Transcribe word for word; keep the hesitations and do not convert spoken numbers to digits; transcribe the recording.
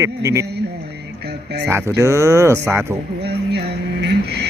พนิมิต สาธุเด้อสาธุ